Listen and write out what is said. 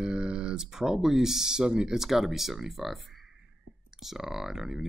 It's probably 70. It's got to be 75. So I don't even